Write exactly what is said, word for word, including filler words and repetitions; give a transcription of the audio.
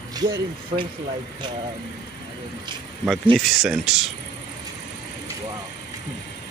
Get in French like um, I don't know. Magnificent. Wow.